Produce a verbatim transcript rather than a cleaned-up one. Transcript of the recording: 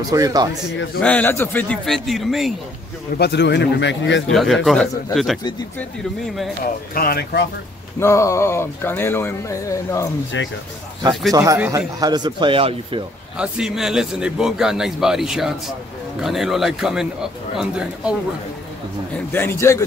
So what are your thoughts? Man, that's a fifty fifty to me. We're about to do an interview, man. Can you guys go? Yeah, yeah, go ahead. Do your That's a, that's a thing. fifty fifty to me, man. Oh, Khan and Crawford? No, um, Canelo and, and um... Jacobs. That's So how, how, how does it play out, you feel? I see, man, listen, they both got nice body shots. Canelo like coming up under and over. Mm-hmm. And Danny Jacobs.